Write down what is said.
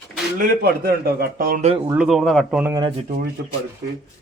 ഉള്ളിൽ പടുത്തുണ്ടോ കട്ട കൊണ്ട്, ഉള്ളു തോന്നുന്ന കട്ട കൊണ്ട് ഇങ്ങനെ ചുറ്റുകൂടിയിട്ട് പടുത്ത്.